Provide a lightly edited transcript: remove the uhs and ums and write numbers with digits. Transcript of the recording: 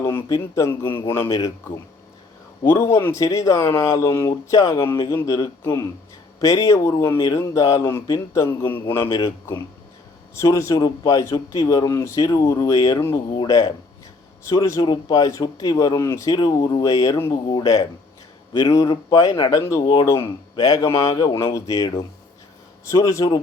பின்தங்கும் குணம் இருக்கும். உருவம் சிறிதானாலும் உற்சாகம் மிகுந்திருக்கும். பெரிய உருவம் இருந்தாலும் பின்தங்கும் குணம் இருக்கும். சுறுசுறுப்பாய் சுற்றி வரும் சிறு உருவ எறும்பு கூட, சுறுசுறுப்பாய் சுற்றி வரும் சிறு உருவ எறும்பு கூட விறுவிறுப்பாய் நடந்து ஓடும், வேகமாக உணவு தேடும். சுறுசுறுப்பாய்.